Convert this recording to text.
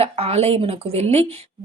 ఆలయమునకు వెళ్ళి.